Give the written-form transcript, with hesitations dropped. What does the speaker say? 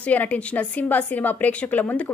నటించిన Simba cinema ప్రేక్షకుల ముందుకు.